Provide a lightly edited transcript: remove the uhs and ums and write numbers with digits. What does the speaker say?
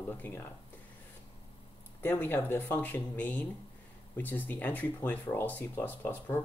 Looking at. Then we have the function main, which is the entry point for all C++